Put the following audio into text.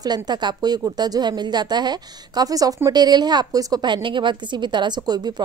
Length तक आपको ये कुर्ता जो है मिल जाता है। काफ़ी सॉफ्ट मटेरियल है, आपको इसको पहनने के बाद किसी भी तरह से कोई भी